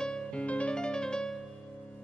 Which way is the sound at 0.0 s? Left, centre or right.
Centre.